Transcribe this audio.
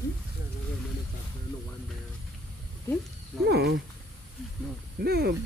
No. No.